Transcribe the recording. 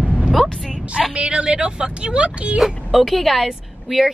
Oopsie. She made a little fucky wucky. Okay guys, we are